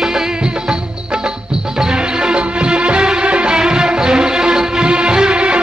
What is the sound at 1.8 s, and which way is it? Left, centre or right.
Music, centre.